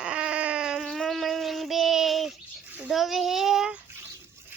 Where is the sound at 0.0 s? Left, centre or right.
Centre.